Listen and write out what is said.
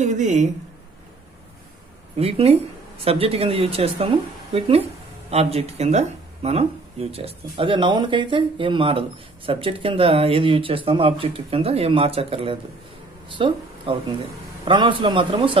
ఇది వీటిని సబ్జెక్ట్ కింద యూజ్ చేస్తాము, వీటిని ఆబ్జెక్ట్ కింద మనం యూజ్ చేస్తాం. అదే నౌన్కి అయితే ఏం మారదు, సబ్జెక్ట్ కింద ఏది యూజ్ చేస్తామో ఆబ్జెక్ట్ కింద ఏం మార్చక్కర్లేదు, సో అవుతుంది. ప్రొనౌన్స్లో మాత్రము.